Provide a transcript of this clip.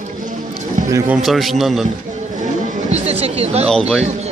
Benim komutanım şundan da. Biz de çekiyoruz. Albay.